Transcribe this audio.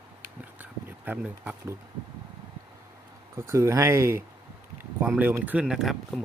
นะครับเดี๋ยวแป๊บหนึ่งปลั๊กหลุด ก็คือให้ ความเร็วมันขึ้นนะครับก็